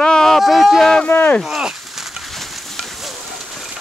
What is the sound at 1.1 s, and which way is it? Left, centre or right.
Speech, left.